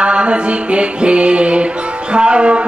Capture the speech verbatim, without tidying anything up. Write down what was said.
राम जी के खेत खाओ।